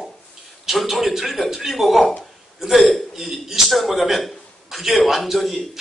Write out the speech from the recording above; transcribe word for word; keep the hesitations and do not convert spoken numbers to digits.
전통이 틀리면 틀린 거고. 근데 이, 이 시대는 뭐냐면 그게 완전히.